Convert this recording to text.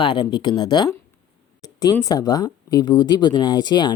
ആരംഭിക്കുന്നത്. ലത്തീൻ സഭ വിഭൂതി ബുധനാഴ്ചയാണ്.